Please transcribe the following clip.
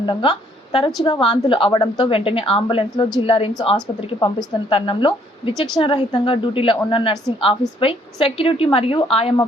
ఉండగా తరచుగా వాంతులు అవడంతో వెంటనే అంబులెన్స్ లో జిల్లా రిమ్స్ ఆసుపత్రికి పంపిస్తున్న తరుణంలో విచక్షణ రహితంగా డ్యూటీలో ఉన్న నర్సింగ్ ఆఫీస్ పై సెక్యూరిటీ మరియు ఆయమ్మ.